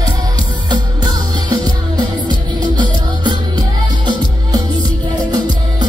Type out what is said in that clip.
No me llames que mi número cambié. Ni siquiera.